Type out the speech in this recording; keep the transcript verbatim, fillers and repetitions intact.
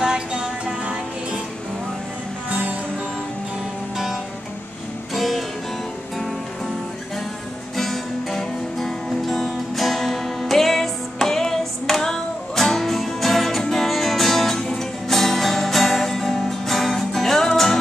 I got, I gave you more than I could give. Gave you love. This is no ordinary love. No.